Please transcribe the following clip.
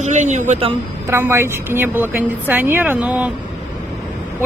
Сожалению, в этом трамвайчике не было кондиционера, но